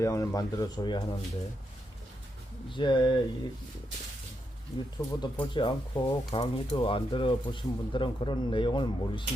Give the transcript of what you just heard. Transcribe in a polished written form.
배양을 만들어 줘야 하는데 이제 유튜브도 보지 않고 강의도 안 들어보신 분들은 그런 내용을 모르십니다.